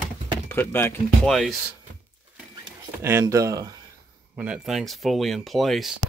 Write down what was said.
put back in place. And when that thing's fully in place,